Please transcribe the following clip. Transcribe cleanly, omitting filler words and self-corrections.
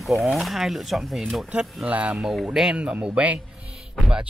Có hai lựa chọn về nội thất là màu đen và màu be. Và